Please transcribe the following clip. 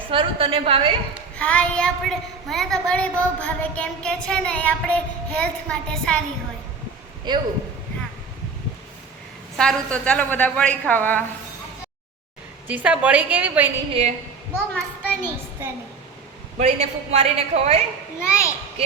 સ્વરૂ, તને ભાવે? હા, એ આપણે મને તો બળી બહુ ભાવે, કેમ કે છે ને એ આપણે હેલ્થ માટે સારી હોય. એવું? હા. સારું, તો ચાલો બધા બળી ખાવા. જીસા, બળી કેવી બની છે? બહુ મસ્તની. મસ્તની. બળીને ફૂંક મારીને ખવાય? નહીં. કે?